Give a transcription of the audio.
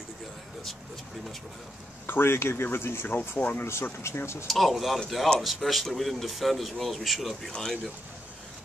The guy. That's pretty much what happened. Correa gave you everything you could hope for under the circumstances? Oh, without a doubt, especially we didn't defend as well as we should have behind him.